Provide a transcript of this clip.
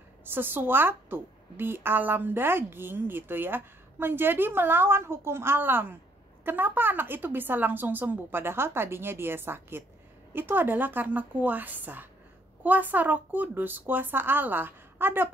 Sesuatu di alam daging gitu ya, menjadi melawan hukum alam. Kenapa anak itu bisa langsung sembuh padahal tadinya dia sakit? Itu adalah karena kuasa. Kuasa Roh Kudus, kuasa Allah ada.